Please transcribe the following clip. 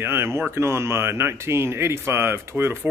I am working on my 1985 Toyota